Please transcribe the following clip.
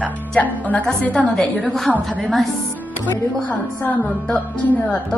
じゃあ、お腹空いたので夜ご飯を食べます。夜ご飯、サーモンとキヌアと。